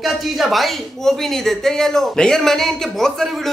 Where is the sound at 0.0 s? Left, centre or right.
Centre.